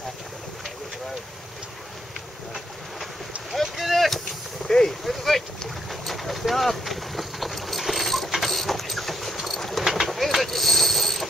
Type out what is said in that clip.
はい、OK です。 OK。はい、ください。やってます。はい、ください。